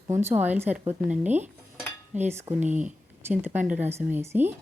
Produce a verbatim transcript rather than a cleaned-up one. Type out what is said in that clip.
Spoons oil సరిపోతుందండి. వేసుకుని చింతపండు రసం వేసి.